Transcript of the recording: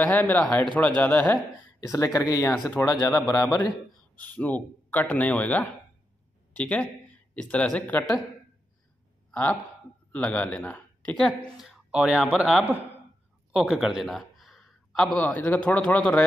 है, मेरा हाइट थोड़ा ज़्यादा है इसलिए करके यहाँ से थोड़ा ज़्यादा बराबर कट नहीं होएगा, ठीक है। इस तरह से कट आप लगा लेना, ठीक है। और यहाँ पर आप ओके कर देना। अब इधर थोड़ा थोड़ा तो रह।